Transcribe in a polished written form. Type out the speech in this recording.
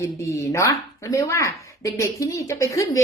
ยินดีเนาะและไม่ว่าเด็กๆที่นี่จะไปขึ้นเว